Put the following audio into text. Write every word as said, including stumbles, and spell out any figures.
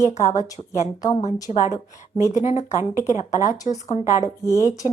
కావచ్చు, ఎంతో మంచివాడు. మిథునను కంటికి రెప్పలా చూసుకుంటాడు. ఏ చిన్న